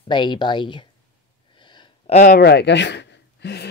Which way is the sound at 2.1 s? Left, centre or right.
Left.